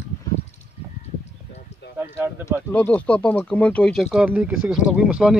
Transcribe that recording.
چل چھڈ دے بس۔ لو دوستو، آپاں مکمل چوئی چیک کر لئی، کسے قسم دا کوئی مسئلہ نہیں۔